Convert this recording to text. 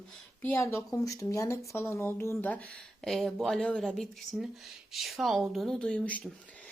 Bir yerde okumuştum. Yanık falan olduğunda bu aloe vera bitkisinin şifa olduğunu duymuştum.